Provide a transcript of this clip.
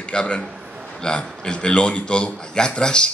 Que abran el telón y todo, allá atrás.